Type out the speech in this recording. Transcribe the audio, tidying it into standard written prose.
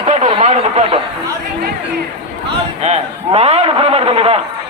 நிப்பாட்டு, மாடு நிப்பாட்டு. மாடு புடிமாடு தம்பி வா.